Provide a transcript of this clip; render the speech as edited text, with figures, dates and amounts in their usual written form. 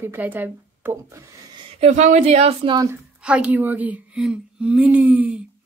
Playtime Puppen. Wir fangen mit den ersten an. Huggy Wuggy in Mini.